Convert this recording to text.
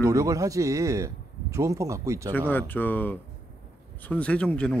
노력을 하지. 좋은 폰 갖고 있잖아. 제가 저 손세정제는.